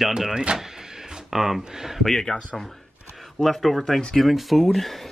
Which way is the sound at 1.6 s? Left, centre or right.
Centre.